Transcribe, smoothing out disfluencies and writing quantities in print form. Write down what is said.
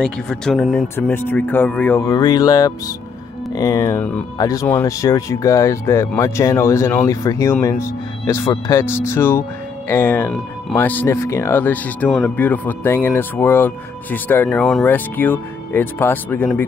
Thank you for tuning in to Mr. Recovery Over Relapse. And I just want to share with you guys that my channel isn't only for humans, it's for pets too. And my significant other, she's doing a beautiful thing in this world. She's starting her own rescue. It's possibly going to be